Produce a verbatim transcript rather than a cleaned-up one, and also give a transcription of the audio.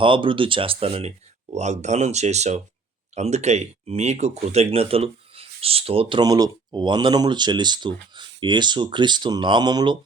అభివృద్ధి చేస్తానని వాగ్దానం చేశావు. అందుకై మీకు కృతజ్ఞతలు, స్తోత్రములు, వందనములు చెల్లిస్తూ యేసు క్రీస్తు నామములో.